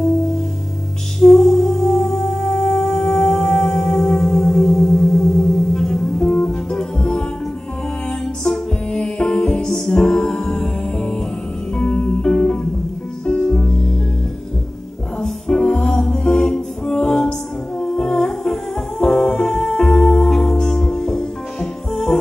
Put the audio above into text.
Darkened space eyes are falling from skies.